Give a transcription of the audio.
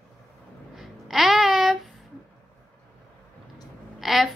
F. F.